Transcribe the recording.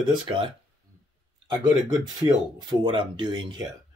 This guy, I got a good feel for what I'm doing here.